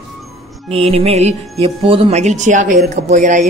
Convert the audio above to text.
நீ இனிமேல் எப்போதும் மகிழ்ச்சியாக இருக்கப் போகிறாய்.